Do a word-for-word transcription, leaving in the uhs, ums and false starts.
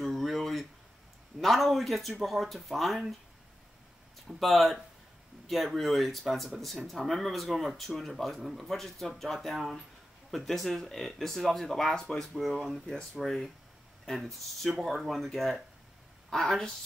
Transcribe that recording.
Really, not only get super hard to find, but get really expensive at the same time. I remember it was going like two hundred bucks, and unfortunately it dropped down. But this is this is obviously the last BlazBlue on the P S three, and it's super hard one to get. I, I just.